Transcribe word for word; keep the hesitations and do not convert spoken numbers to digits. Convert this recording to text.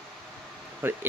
তারপর।